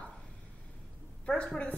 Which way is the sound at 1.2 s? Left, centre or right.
Centre.